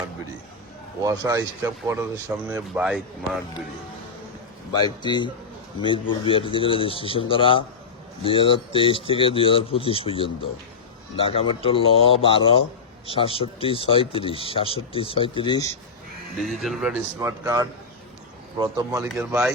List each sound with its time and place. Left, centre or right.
1.0 s speech: centre
4.7 s a man's voice: centre
16.4 s speech: centre